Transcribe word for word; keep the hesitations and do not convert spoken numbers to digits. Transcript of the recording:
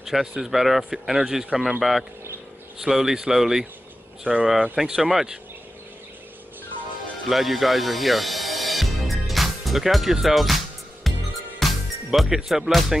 Chest is better, energy's coming back slowly, slowly. So uh, thanks so much. Glad you guys are here. Look after yourselves. Buckets of blessings.